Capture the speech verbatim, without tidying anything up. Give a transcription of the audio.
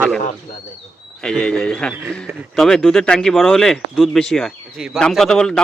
এই যে এই যে, এই যে, হ্যাঁ। তবে দুধের ট্যাঙ্কি বড় হলে দুধ বেশি হয়। দাম কত বল? দাম?